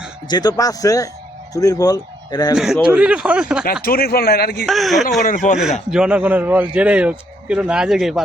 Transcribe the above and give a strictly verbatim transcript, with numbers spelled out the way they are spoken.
যেহেতু পাচ্ছে চুরির ফল এরা এখন চুরির ফল না, চুরির ফল না, আর কি জনগণের ফল এটা। জনগণের ফল যেটাই হোক, কিন্তু না জেগে।